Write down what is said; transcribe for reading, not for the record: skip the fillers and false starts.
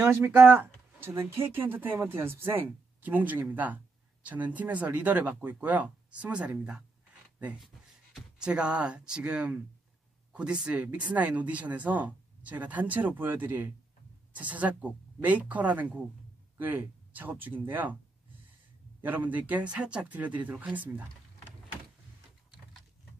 안녕하십니까. 저는 KQ 엔터테인먼트 연습생 김홍중입니다. 저는 팀에서 리더를 맡고 있고요. 20살입니다. 네, 제가 지금 곧 있을 믹스나인 오디션에서 저희가 단체로 보여드릴 제 자작곡 메이커라는 곡을 작업 중인데요. 여러분들께 살짝 들려드리도록 하겠습니다.